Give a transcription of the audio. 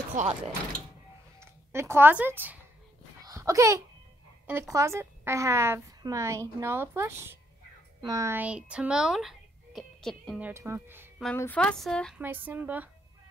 Closet. In the closet? Okay. In the closet, I have my Nala plush, my Timon. Get in there, Timon. My Mufasa, my Simba.